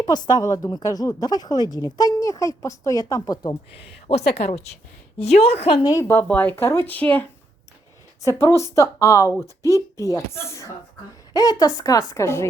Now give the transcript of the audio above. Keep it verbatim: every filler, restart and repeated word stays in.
Поставила, думаю, кажу, давай в холодильник. Та ні, хай постоє там потом. Оце, короче. Йоханий бабай. Короче, це просто аут, піпець. Сказка. Это сказка жизни.